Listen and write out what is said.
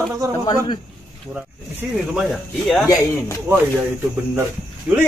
Teman. Di sini rumahnya? Iya. Iya ini. Wah iya itu bener. Yuli.